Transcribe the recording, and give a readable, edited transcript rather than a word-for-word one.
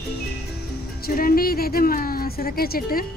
చూడండి, ఇదైతే మా సొరకాయ చెట్టు.